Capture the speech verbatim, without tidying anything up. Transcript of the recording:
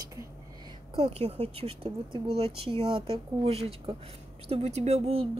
Как я хочу, чтобы ты была чья-то кошечка, чтобы у тебя был.